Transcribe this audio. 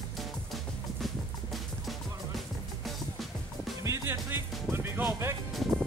Immediately when we go back,